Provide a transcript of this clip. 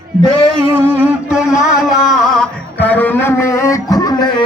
देईन तुम्हाला करून मी खुले.